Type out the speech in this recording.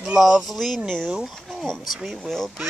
Lovely new homes. We will be.